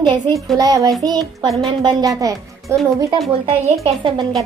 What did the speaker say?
जैसे ही फुलाया वैसे ही एक परमैन बन जाता है। तो नोबिता बोलता है ये कैसे बन गया।